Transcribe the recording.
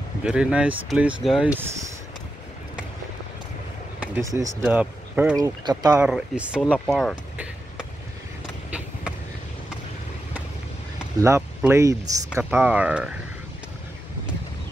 Very nice place, guys. This is the Pearl Qatar Isola Park. La Plage, Qatar.